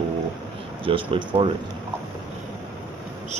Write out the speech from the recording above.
just wait for it.